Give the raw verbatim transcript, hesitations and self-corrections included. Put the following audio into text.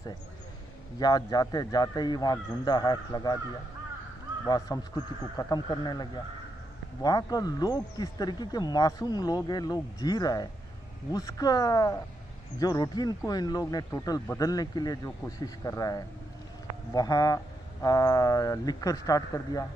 से या जाते जाते ही वहाँ गुंडा एक्ट लगा दिया, वहाँ संस्कृति को ख़त्म करने लग गया। वहाँ का लोग किस तरीके के मासूम लोग हैं, लोग जी रहा है, उसका जो रूटीन को इन लोग ने टोटल बदलने के लिए जो कोशिश कर रहा है, वहाँ लिकर स्टार्ट कर दिया।